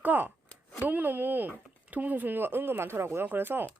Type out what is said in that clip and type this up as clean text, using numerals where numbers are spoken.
너무너무 도무송 종류가 은근 많더라고요. 그래서.